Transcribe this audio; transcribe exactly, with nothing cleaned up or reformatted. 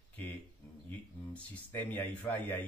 Che i sistemi hi-fi.